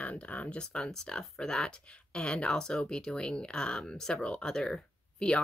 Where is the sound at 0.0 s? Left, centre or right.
Left.